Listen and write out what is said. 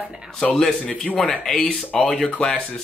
Now. So listen, if you want to ace all your classes